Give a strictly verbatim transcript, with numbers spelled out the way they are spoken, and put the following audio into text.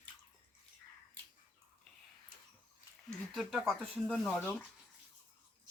ভিতরটা কত সুন্দর নরম।